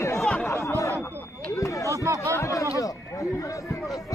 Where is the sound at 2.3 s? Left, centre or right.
Left.